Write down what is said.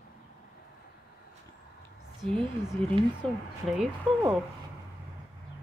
See, he's getting so playful.